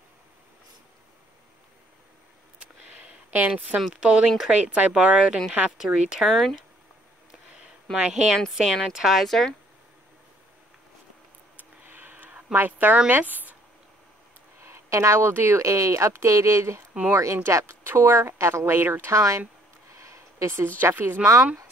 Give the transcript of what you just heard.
And some folding crates I borrowed and have to return. My hand sanitizer. My thermos. And I will do a updated, more in-depth tour at a later time. This is Jeffy's mom.